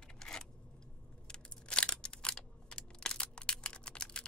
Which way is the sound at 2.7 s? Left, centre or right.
Centre.